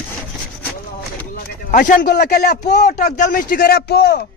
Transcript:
আসেন গোল্লা খেলে আপু, টক জাল মিষ্টি করে আপু।